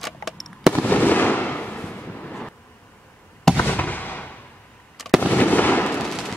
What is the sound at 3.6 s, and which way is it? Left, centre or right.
Fireworks, left.